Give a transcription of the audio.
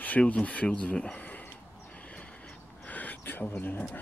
Fields and fields of it. Covered in it.